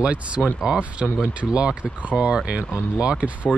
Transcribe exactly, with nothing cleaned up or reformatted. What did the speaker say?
Lights went off, so I'm going to lock the car and unlock it for